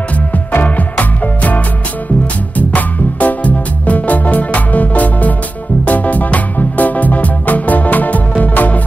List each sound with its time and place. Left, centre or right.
0.7 s music: left
2.7 s music: left